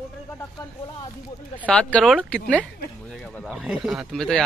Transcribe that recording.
7 करोड़ कितने? मुझे क्या पता। हाँ तुम्हें तो याद।